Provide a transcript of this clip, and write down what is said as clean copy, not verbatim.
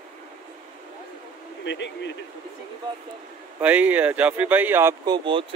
भाई जाफरी भाई, आपको बहुत।